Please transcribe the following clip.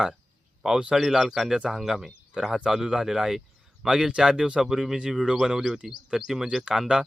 पावसाळी लाल कांद्याचा हंगाम आहे तर हा चालू झालेला आहे. मागील 4 दिवसापूर्वी मी जी व्हिडिओ बनवली होती तर ती म्हणजे कांदा.